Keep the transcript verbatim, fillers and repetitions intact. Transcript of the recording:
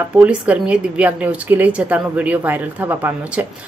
Police કર્મીએ દિવ્યાંગને ઉચકી લઈ જતાનો video viral થવા પામ્યો છે.